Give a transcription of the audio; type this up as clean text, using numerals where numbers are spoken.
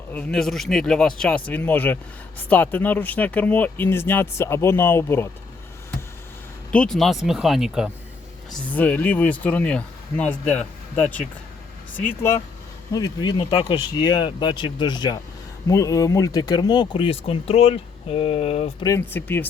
В незручний для вас час він може стати на ручне кермо і не знятися, або наоборот. Тут у нас механіка. З лівої сторони у нас йде датчик світла, ну, відповідно, також є датчик дождя. Мультикермо, круїз-контроль. В принципі,